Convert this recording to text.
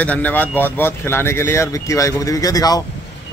धन्यवाद बहुत बहुत खिलाने के लिए यार। विक्की भाई को भी क्या दिखाओ।